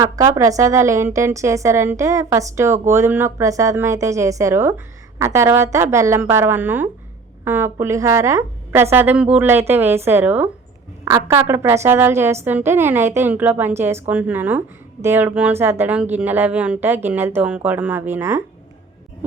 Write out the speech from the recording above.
అక్క ప్రసాదాలు ఏంటంటే చేశారంటే ఫస్ట్ గోధుమ నూక ప్రసాదం అయితే చేశారు. ఆ తర్వాత బెల్లం పరవన్నం, పులిహార ప్రసాదం బూరెలు అయితే వేశారు. అక్క అక్కడ ప్రసాదాలు చేస్తుంటే నేనైతే ఇంట్లో పని చేసుకుంటున్నాను. దేవుడి మూల సర్దడం, గిన్నెలు అవి ఉంటే గిన్నెలు తోముకోవడం అవినా.